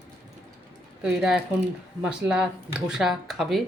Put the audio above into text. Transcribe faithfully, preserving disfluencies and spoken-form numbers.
তো এরা এখন মশলা ধোসা খাবে।